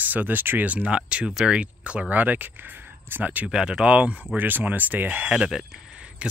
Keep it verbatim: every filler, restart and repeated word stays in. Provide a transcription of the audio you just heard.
So this tree is not too very chlorotic. It's not too bad at all. We just want to stay ahead of it.